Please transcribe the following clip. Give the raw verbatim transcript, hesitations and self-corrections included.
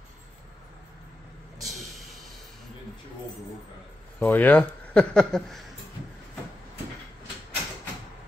I'm getting too old to work on it. Oh, yeah?